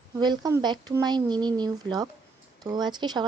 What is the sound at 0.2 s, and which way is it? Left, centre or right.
Speech, centre.